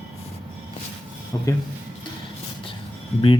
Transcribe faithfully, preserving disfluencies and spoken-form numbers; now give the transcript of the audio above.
Okay, B.